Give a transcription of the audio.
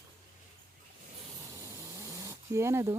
ಏನದು?